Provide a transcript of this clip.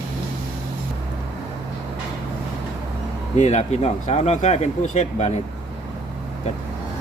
นี่ล่ะพี่น้องสาวน้องค่ายเป็นผู้เช็ดบาดนี้ ก็